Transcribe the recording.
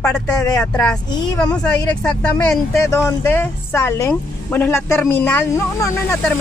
Parte de atrás y vamos a ir exactamente donde salen. Bueno, es la terminal, no es la terminal.